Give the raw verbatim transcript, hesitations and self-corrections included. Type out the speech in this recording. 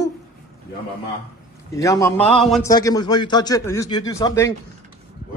Yamama. Yamama. One second before you touch it. You, you do something.